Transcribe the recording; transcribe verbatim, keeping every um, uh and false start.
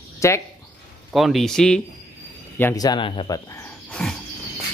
Cek kondisi yang di sana sahabat.